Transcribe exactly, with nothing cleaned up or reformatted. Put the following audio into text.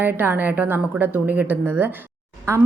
ആയിട്ടാണ് കേട്ടോ നമുക്കിവിടെ തുണി കിട്ടുന്നത്.